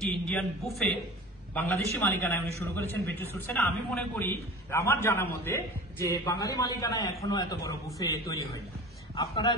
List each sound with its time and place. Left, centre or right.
0.0 s a man's voice: centre